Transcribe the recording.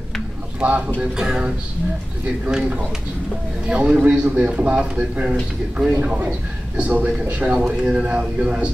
Apply for their parents to get green cards. And the only reason they apply for their parents to get green cards is so they can travel in and out of the United